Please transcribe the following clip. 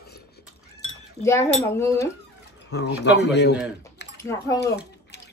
Da thêm bào ngư nữa. 식감이 맛있네. Ngọt hơn luôn.